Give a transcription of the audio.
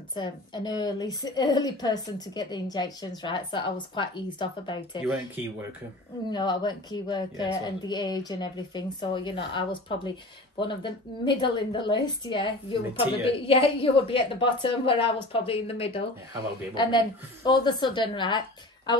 An early person to get the injections, right? So I was quite eased off about it. You weren't key worker. No, I weren't key worker, and the age and everything. So, you know, I was probably one of the middle in the list. Yeah, you would probably be, yeah, you would be at the bottom where I was probably in the middle. Yeah, how about And then all of a sudden, right, I